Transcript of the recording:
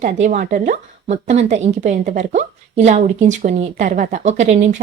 అదే వాటర్లో మొత్తం అంతా ఇంకిపోయేంత వరకు ఇలా ఉడికించుకొని తర్వాత ఒక 2 నిమిషాలు.